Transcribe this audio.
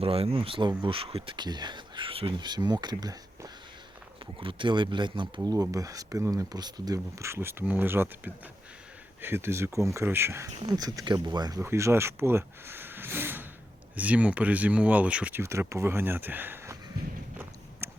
Ну, слава Богу, що хоч такі є. Так що сьогодні всі мокрі, блядь. Покрутили, блядь, на полу, аби спину не простудив, бо прийшлось тому лежати під хитизюком. Коротше, ну це таке буває. Виїжджаєш в поле, зиму перезимувало, чортів треба повиганяти.